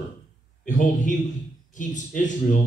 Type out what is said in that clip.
Behold, he who keeps Israel.